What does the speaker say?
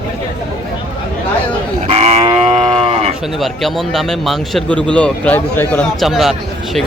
শনিবার কেমন দামে মাংসের গরুগুলো ক্রয় বিক্রয় করা হচ্ছে আমরা সে।